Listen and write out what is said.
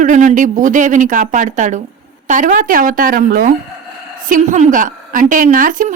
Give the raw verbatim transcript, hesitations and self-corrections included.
నుండి భూదేవిని కాపాడుతాడు. తర్వాతి అవతారంలో సింహంగా అంటే నరసింహ.